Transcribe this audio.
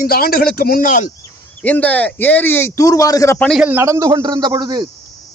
5 ஆண்டுகளுக்கு முன்னால் இந்த ஏரியை தூர்வாருகிற பணிகள் நடந்து கொண்டிருந்த பொழுது